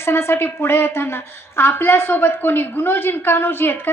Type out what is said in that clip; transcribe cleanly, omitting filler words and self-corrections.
शिक्षणासाठी पुढे येताना आपल्यासोबत कोणी गुणोजी कानोजी आहेत का?